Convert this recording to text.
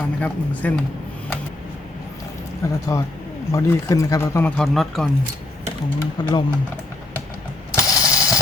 นะครับหนึ่งเส้น เราจะถอด body ขึ้นนะครับ เราต้องมาถอดน็อตก่อน ของพัดลม